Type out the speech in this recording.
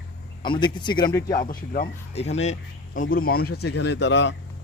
আমরা দেখতেছি গ্রামটি একটি আদর্শ গ্রাম। এখানে অনেকগুলো মানুষ আছে, এখানে তারা